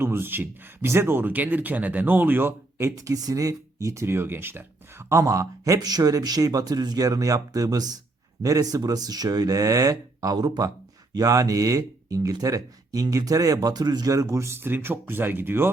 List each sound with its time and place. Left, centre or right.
0.0 s speech: right
2.9 s speech: right
4.0 s speech: right
8.4 s speech: right
8.8 s speech: right
11.1 s speech: right
14.1 s speech: right